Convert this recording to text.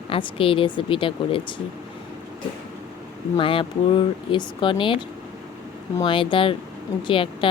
আজকে এই রেসিপিটা করেছি। তো মায়াপুর ইস্কনের ময়দার যে একটা